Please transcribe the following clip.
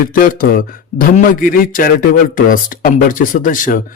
प्रित्यर्थ Dhammagiri charitable trust अंबडचे सदस्य.